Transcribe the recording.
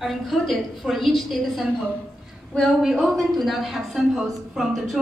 Are encoded for each data sample. Well, we often do not have samples from the